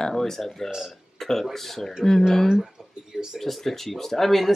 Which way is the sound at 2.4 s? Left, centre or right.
Centre.